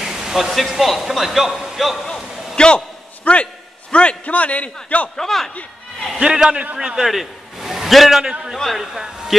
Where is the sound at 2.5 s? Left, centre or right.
Left.